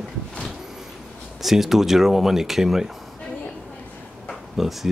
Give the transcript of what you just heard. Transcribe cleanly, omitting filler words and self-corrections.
Since 2011 it came, right? Yeah. No, see.